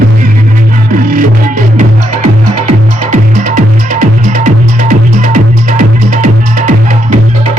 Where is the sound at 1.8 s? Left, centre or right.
Right.